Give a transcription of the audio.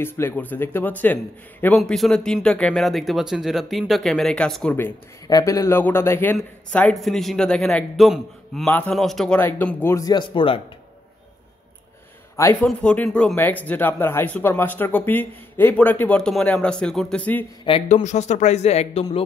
Display করছে, দেখতে পাচ্ছেন। এবং পিছনে তিনটা ক্যামেরা দেখতে পাচ্ছেন, যেটা তিনটা ক্যামেরায় কাজ করবে। অ্যাপেলের লোগোটা দেখেন, সাইড ফিনিশিংটা দেখেন, একদম মাথা নষ্ট করা, একদম gorgeous product. IPhone 14 Pro Max, যেটা আপনার high super master copy, এই প্রোডাক্টটি বর্তমানে আমরা সেল করতেছি একদম সস্তা প্রাইসে, একদম লো।